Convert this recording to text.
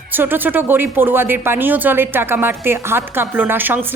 ছোট ছোট গরিব পড়ুয়াদের পানীয় জলের টাকা মারতে হাত কাঁপল না।